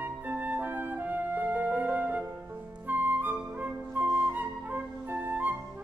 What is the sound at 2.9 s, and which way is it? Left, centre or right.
Flute, right.